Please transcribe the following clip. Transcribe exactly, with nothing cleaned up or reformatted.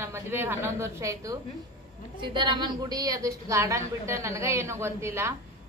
ಮದ್ವೆ ಹನ್ನೊಂದು ವರ್ಷ ಆಯ್ತು. ಸಿದ್ದರಾಮನ್ ಗುಡಿ ಅದಷ್ಟು ಗಾರ್ಡನ್ ಬಿಟ್ರೆ ನನಗ ಏನೋ ಗೊತ್ತಿಲ್ಲ.